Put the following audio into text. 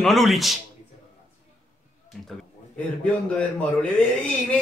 Lulic. Il biondo e il moro, le veline.